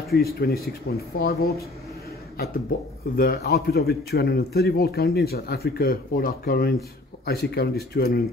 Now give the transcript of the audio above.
Battery is 26.5 volts. At the output of it, 230 volt currently. In South Africa, all our current, AC current is 200.